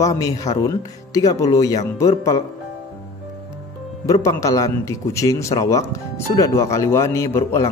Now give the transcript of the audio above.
Fahmi Harun, 30, yang berpangkalan di Kuching, Sarawak, sudah dua kali wani berulang.